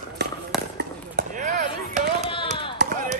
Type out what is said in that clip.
Yeah, there you go. Come on,